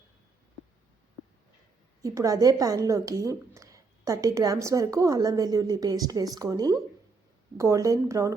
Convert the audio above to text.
ఇప్పుడు అదే ప్యాన్లోకి 30 గ్రామ్స్ వరకు అల్లం వెల్లుల్లి పేస్ట్ వేసుకొని గోల్డెన్ బ్రౌన్.